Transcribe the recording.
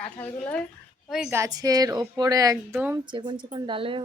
কাঁঠালগুলো ওই গাছের ওপরে একদম চেকন চেকন ডালে।